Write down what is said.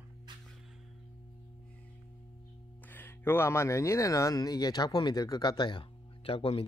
요거 아마 내년에는 이게 작품이 될 것 같아요. 작품이.